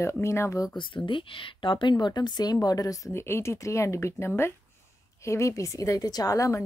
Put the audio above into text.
Meena work వస్తుంది. Top and bottom same border వస్తుంది. 83 అండి bit number. Heavy piece ఇదైతే చాలా మంచి.